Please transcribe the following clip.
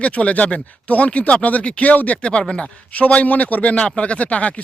চলে যাবেন, তখন কিন্তু আপনাদেরকে কেউ দেখতে পারবে না। সবাই মনে করবে না আপনার কাছে টাকা।